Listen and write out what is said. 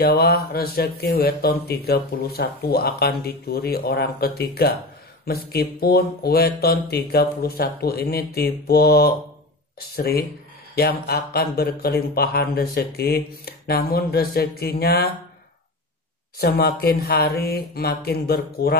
Jawa, rezeki weton 31 akan dicuri orang ketiga. Meskipun weton 31 ini tipe Sri yang akan berkelimpahan rezeki, namun rezekinya semakin hari makin berkurang.